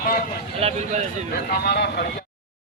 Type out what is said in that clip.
અલા બિલકુલ.